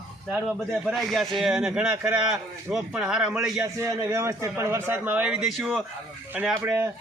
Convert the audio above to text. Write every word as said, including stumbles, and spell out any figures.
ઝાડવા બધા ભરાઈ ગયા છે અને ઘણા ખરા રોપ પણ હારા મળી ગયા છે અને વ્યવસ્થિત પણ વરસાદમાં વાવી દઈશું અને આપણે.